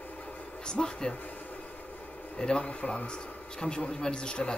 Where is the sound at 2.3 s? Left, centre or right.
Centre.